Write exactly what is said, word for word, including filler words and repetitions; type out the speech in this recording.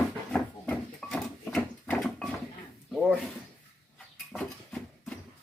โอ้ย